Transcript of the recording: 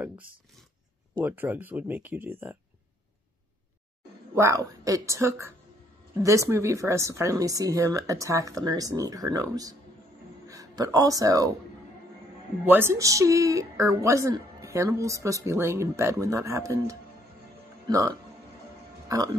Drugs. What drugs would make you do that? Wow, it took this movie for us to finally see him attack the nurse and eat her nose. But also, wasn't she, or wasn't Hannibal supposed to be laying in bed when that happened? Not out in